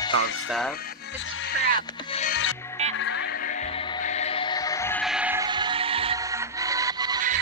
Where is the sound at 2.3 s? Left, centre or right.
Left; by 7.2 s centre.